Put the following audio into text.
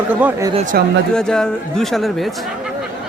করবো। এটা হচ্ছে আমরা 2002 সালের বেচ।